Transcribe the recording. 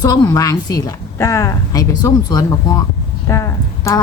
ส้มวางสิล่ะ จ้า ให้ไปส้มสวนบักเงาะ จ้า แต่